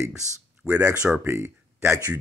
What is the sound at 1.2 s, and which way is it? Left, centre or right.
Speech, right.